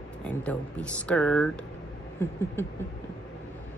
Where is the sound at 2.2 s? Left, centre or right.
Centre.